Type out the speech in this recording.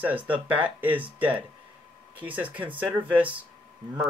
Says, the bat is dead. He says, consider this murder.